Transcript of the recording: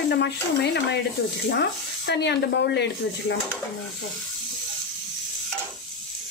இந்த மஷ்ரூமே நம்ம எடுத்து வச்சுக்கலாம். தனியாக அந்த பவுலில் எடுத்து வச்சுக்கலாம். இப்போ.